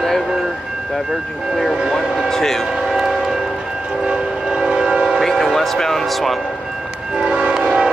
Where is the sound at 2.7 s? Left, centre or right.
Centre.